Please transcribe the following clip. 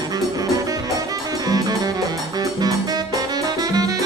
(no speech)